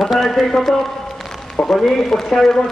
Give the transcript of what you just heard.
働いていくこと、ここにお誓いを申し